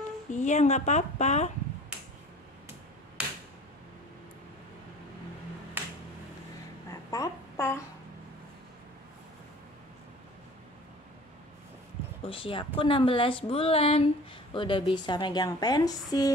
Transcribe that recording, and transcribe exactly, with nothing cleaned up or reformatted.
Iya, nggak apa-apa. Nggak apa-apa. Usiaku enam belas bulan, udah bisa megang pensil.